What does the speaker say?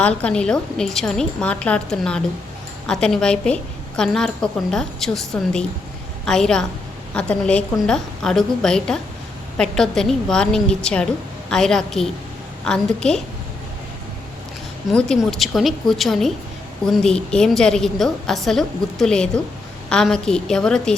బాల్కనీలో నిల్చుని మాట్లాడుతున్నాడు. అతనివైపే కన్నార్పకుండా చూస్తోంది ఐరా. అతను లేకుండా అడుగు బయట పెట్టొద్దని వార్నింగ్ ఇచ్చాడు ఐరాకి. అందుకే మూతి ముడుచుకుని కూర్చుని వుంది. ఏం జరిగిందో అస్సలు గుర్తులేదు ఆమెకి. ఎవరో.